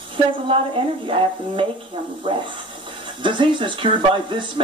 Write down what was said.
He has a lot of energy. I have to make him rest. Diseases cured by this man.